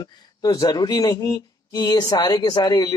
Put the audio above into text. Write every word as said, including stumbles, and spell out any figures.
तो जरूरी नहीं कि ये सारे के सारे।